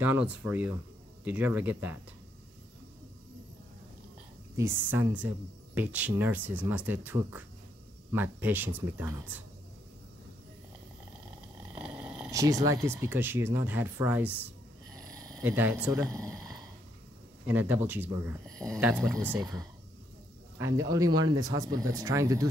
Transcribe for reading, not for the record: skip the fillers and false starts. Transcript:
McDonald's for you. Did you ever get that? These sons of bitch nurses must have took my patient's McDonald's. She's like this because she has not had fries, a diet soda, and a double cheeseburger. That's what will save her. I'm the only one in this hospital that's trying to do